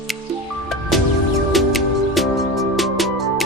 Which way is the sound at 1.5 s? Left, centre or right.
Centre.